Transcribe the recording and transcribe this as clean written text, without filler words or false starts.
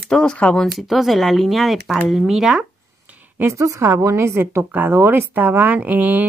Estos jaboncitos de la línea de Palmira. Estos jabones de tocador estaban en